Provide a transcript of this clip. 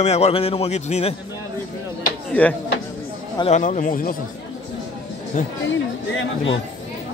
Também agora vendendo um manguitozinho, né? E é. Olha, não, limãozinho, nossa. Limão.